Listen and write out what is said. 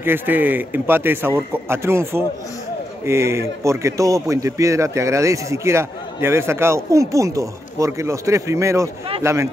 Que este empate es sabor a triunfo, porque todo Puente Piedra te agradece siquiera de haber sacado un punto, porque los tres primeros lamentablemente.